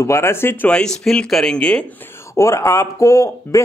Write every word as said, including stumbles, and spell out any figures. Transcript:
दोबारा से choice fill करेंगे और आपको।